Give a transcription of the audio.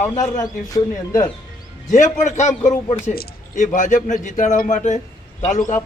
આવનારા દિવસોની અંદર જે પણ કામ કરવું પડશે એ ભાજપને જીતાડવા માટે તાલુકા.